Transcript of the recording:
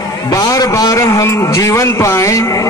बार बार हम जीवन पाएं।